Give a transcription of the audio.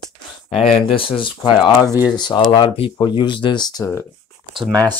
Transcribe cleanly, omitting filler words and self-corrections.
And this is quite obvious. A lot of people use this to mask.